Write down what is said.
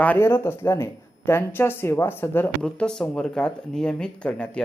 कार्यरत असल्याने त्यांच्या सेवा सदर मृत संवर्गात नियमित करण्यात यावी.